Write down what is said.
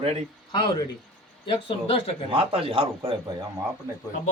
Ready? હાવ ready, 110%. માતાજી સારું કરે ભાઈ, આમાં આપણે કોઈ.